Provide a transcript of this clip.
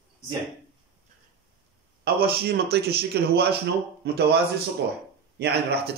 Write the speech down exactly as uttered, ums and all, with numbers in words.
زين، أول شيء منطيك الشكل هو شنو؟ متوازي سطوح، يعني راح.